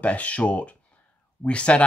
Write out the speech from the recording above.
Best Short. We set